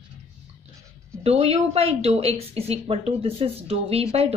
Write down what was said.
Do u by do x is equal to, this is do v by do.